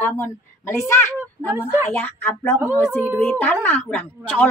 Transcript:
Lamun Melisa, lamun aya amplop eusi duitan mah urang colong.